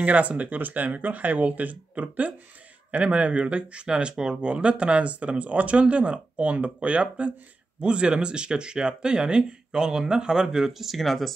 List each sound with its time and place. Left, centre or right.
0.0 s speech: right; by 11.3 s centre